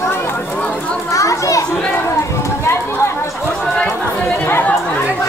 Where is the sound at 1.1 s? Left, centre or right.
Left.